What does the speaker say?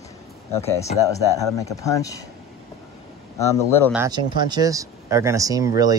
Okay, so that was that. How to make a punch. The little notching punches are gonna seem really